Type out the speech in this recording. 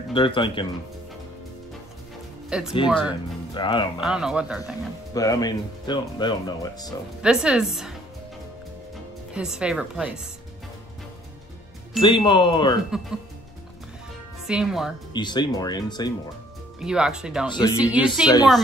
They're thinking it's more. I don't know. I don't know what they're thinking. But I mean, they don't know it. So this is his favorite place. Seymour. Seymour. You see more in Seymour. You actually don't. So you see more.